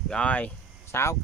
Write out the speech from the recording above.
Rồi 6.